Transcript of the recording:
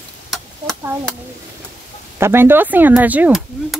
Tá bem docinha, né, Gil?